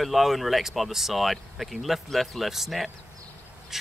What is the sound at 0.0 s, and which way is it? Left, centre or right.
Speech, centre.